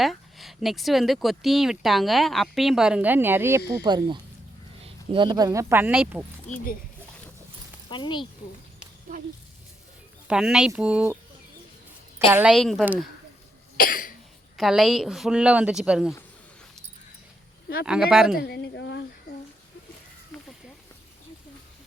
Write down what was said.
Next வந்து கொத்தியும் விட்டாங்க. அப்பயும் பாருங்கள், நிறைய பூ பாருங்கள். இங்கே வந்து பாருங்கள், பண்ணை பூ. இது பண்ணை பூ. பண்ணை பூ களை. இங்கே பாருங்கள், களை ஃபுல்லாக வந்துருச்சு பாருங்கள். அங்கே பாருங்க.